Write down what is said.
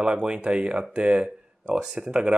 Ela aguenta aí até, ó, 70 graus.